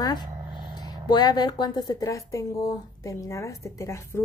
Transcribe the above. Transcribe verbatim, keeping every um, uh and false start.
Voy a ver cuántas teteras tengo terminadas, teteras frutas.